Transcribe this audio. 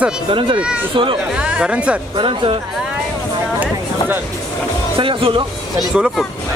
Sir. Karan sir, solo. Karan sir. Karan sir. Sir, या solo. Solo photo.